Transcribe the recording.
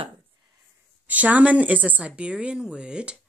Shaman is a Siberian word.